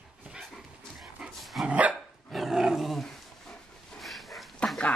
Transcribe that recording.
大哥。